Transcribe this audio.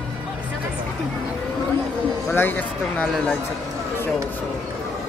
Palagi kasi itong nalalive sa show. So,